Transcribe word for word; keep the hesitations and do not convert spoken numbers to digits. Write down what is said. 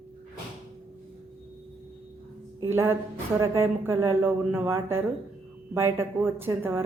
ఇలా సొరకాయ ముక్కలలో ఉన్న వాటరు బయటకు వచ్చేంత వరకు.